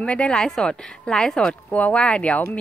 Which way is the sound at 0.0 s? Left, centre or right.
Centre.